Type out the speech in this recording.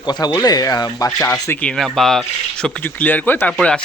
কথা বলে বাচ্চা আসে কি না বা সব কিছু ক্লিয়ার করে তারপরে আসে।